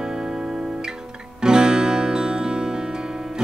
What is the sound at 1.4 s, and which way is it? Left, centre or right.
Music, centre.